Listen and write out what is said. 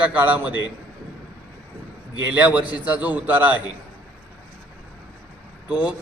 काळामध्ये गेल्या वर्षीचा जो उतारा आहे तो.